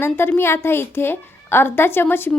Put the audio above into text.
नंतर मी आता इथे अर्धा चमच.